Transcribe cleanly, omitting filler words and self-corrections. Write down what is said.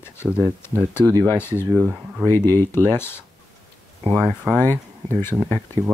so that the two devices will radiate less Wi-Fi. There's an active.